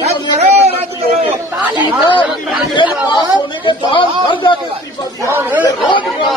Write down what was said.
रद्द करो, रद्द करो। बिल पास होने के बाद घर जाके इस्तीफा दिया।